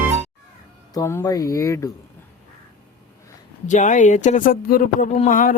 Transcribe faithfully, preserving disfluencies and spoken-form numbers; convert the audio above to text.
తొంభై ఏడు. జయ అచల సద్గురు ప్రభు మహారాజ్.